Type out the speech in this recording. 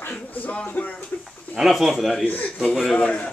Somewhere. I'm not falling for that either. But what?